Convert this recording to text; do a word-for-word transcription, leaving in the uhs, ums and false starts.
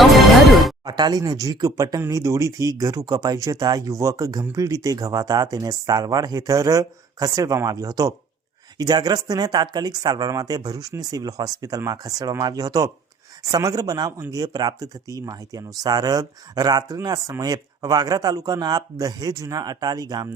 Bharuch. Atali નજીક પતંગની દોરીથી ગળું કપાઈ જતા યુવક ગંભીર રીતે ઘવાતા તેને સારવાર હેઠળ ખસેડવામાં આવ્યો હતો. ઇજાગ્રસ્તને તાત્કાલિક સારવાર માટે ભરૂચની સિવિલ હોસ્પિટલમાં ખસેડવામાં આવ્યો હતો. સમગ્ર બનાવ અંગે પ્રાપ્ત થતી માહિતી અનુસાર, રાત્રિના સમયે વાગરા તાલુકાના દહેજના અટાલી ગામ.